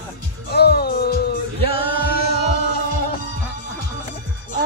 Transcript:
Oh, yeah.